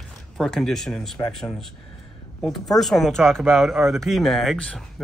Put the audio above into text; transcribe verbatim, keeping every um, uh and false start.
for condition inspections. Well, the first one we'll talk about are the P MAGs.